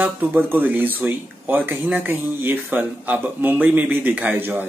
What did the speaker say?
अक्टूबर को रिलीज हुई और कहीं ना कहीं ये फिल्म अब मुंबई में भी दिखाई जा।